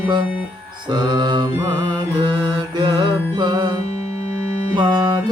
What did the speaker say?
പ സ മ ഗ ഗ പ.